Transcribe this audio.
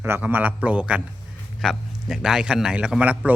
เราก็มารับโปรกัน ครับ อยากได้คันไหนเราก็มารับโปร